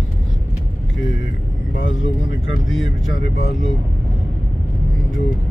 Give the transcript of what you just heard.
कि बाज़ लोगों ने कर दिए बेचारे, बाज़ लोग जो।